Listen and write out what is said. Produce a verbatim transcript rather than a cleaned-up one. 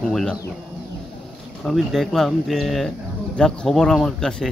সময় লাগলো। আমি দেখলাম যে যা খবর আমার কাছে।